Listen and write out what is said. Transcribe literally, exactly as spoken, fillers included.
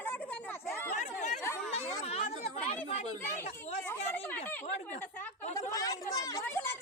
போடுங்க.